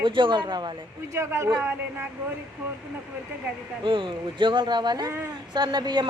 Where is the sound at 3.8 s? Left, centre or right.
Right.